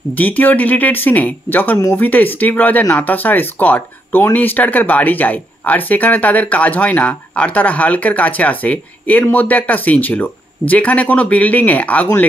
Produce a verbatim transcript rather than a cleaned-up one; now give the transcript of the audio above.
দ্বিতীয় ডিলিটেড সিনে যখন মুভিতে স্টিভ রজার, নাতাশা আর স্কট টনি স্টার্কের বাড়ি যায় আর সেখানে তাদের কাজ হয় না আর তারা হাল্কের কাছে আসে, এর মধ্যে একটা সিন ছিল যেখানে কোনো বিল্ডিংয়ে আগুন লেগে।